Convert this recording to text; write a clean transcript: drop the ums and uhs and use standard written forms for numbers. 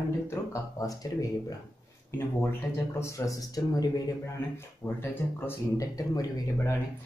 Through capacitor variable ആണ്. പിന്നെ voltage across റെസിസ്റ്ററും ഒരു വേരിയബിൾ ആണ്, വോൾട്ടേജ് അക്രോസ് ഇൻഡക്ടറും ഒരു വേരിയബിൾ ആണ്.